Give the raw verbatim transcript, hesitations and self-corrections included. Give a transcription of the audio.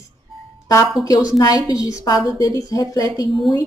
tá? Porque os naipes de espadas, eles refletem muito.